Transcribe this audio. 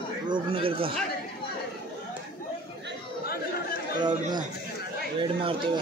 रूपनगर का क्राउड में रेड मारते हुए।